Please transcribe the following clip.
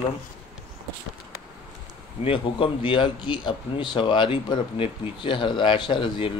ने हुक्म दिया कि अपनी सवारी पर अपने पीछे हज़रत आयशा रज़ी।